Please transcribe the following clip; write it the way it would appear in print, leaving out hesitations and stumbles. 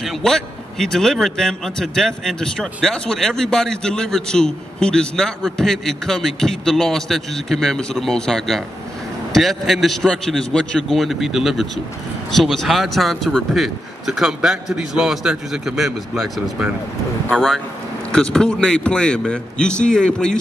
And what? He delivered them unto death and destruction. That's what everybody's delivered to who does not repent and come and keep the law, statutes, and commandments of the Most High God. Death and destruction is what you're going to be delivered to. So it's high time to repent, to come back to these laws, statutes, and commandments, blacks and Hispanics. All right? Because Putin ain't playing, man. You see he ain't playing. You